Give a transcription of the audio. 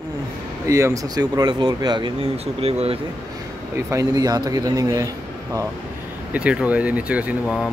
ये हम सबसे ऊपर वाले फ्लोर पे आ गए, नहीं ऊपर वाले थे। और ये फाइनली यहाँ तक ही रनिंग है। हाँ ये थिएटर हो गया, ये नीचे का सीन, वहाँ।